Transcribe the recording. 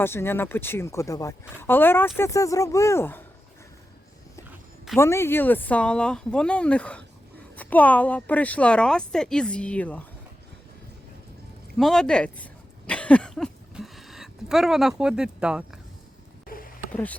На печінку давати. Але Растя це зробила. Вони їли сало, воно в них впало, прийшла Растя і з'їла. Молодець. Тепер вона ходить так. Прийшла.